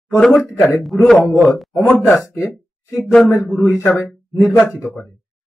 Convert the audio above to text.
পরবর্তীকালে গুরু অঙ্গদ অমর দাসকে শিখ ধর্মের গুরু হিসাবে নির্বাচিত করেন।